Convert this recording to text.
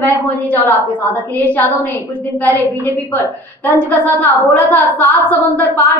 मैं हूं अंजलि चावला आपके साथ। अखिलेश यादव ने कुछ दिन पहले बीजेपी पर तंज कसा था, बोला था सात समंदर पार।